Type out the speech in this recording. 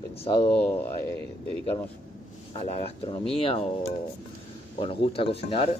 Pensado dedicarnos a la gastronomía o nos gusta cocinar.